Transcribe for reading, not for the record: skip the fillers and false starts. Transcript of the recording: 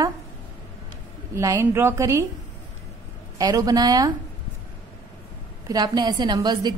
Line draw करी, arrow बनाया, फिर आपने ऐसे नंबर्स लिख।